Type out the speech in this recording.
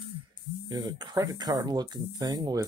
We have a credit card looking thing with